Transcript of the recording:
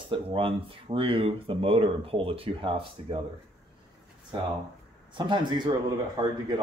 That run through the motor and pull the two halves together. So sometimes these are a little bit hard to get